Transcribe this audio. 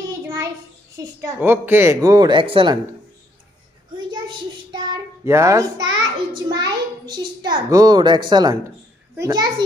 Is my sister. Okay, good, excellent. Who is your sister? Yes. Anita is my sister. Good, excellent. Who is your